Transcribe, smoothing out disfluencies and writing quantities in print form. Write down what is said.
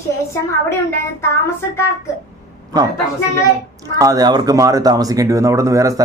ശേഷം അവിടെ ഉണ്ടായിരുന്ന താമസക്കാർക്ക് പ്രശ്നങ്ങളെ അതെ, അവർക്ക് മാറി താമസിക്കേണ്ടി വന്നു. അവിടെ നിന്ന് വേറെ.